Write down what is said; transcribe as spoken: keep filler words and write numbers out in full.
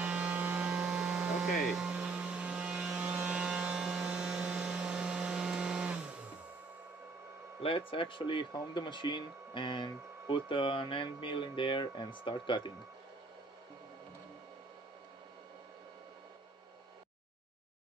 Okay, let's actually home the machine and put an end mill in there and start cutting.